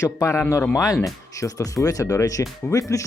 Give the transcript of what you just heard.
Паранормальне, що стосується, до речі, виключно.